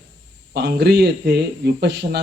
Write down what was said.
पांगरी येथे विपश्यना.